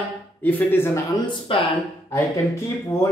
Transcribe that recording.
If it is an unspanned, I can keep only